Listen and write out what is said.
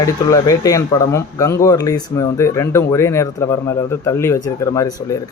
நடித்துள்ள வேட்டையன் படமும் கங்குவா ரிலீஸுமே வந்து ரெண்டும் ஒரே நேரத்தில் வரனால வந்து தள்ளி வச்சிருக்கிற மாதிரி சொல்லியிருக்காங்க.